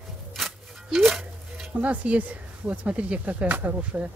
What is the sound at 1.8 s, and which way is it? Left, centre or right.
Speech, right.